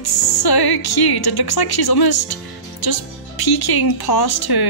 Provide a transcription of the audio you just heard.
It's so cute. It looks like she's almost just peeking past her